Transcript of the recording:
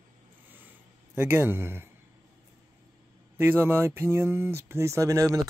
Again, these are my opinions. Please let me know in the